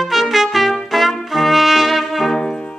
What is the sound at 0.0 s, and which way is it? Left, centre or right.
Trumpet, centre.